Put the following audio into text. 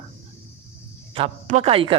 తప్పక ఇక.